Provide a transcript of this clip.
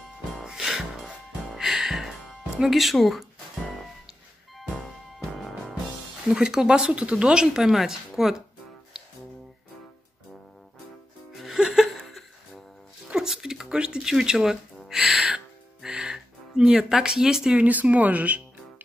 Ну, Гишух. Ну, хоть колбасу-то ты должен поймать, кот. Господи, какое же ты чучело. Нет, так съесть ты ее не сможешь.